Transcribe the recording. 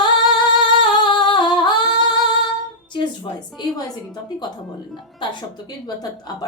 Chest voice, এই ভয়েসে কিন্তু আপনি কথা বলেন না। তার সপ্তকের অর্থাৎ আপার।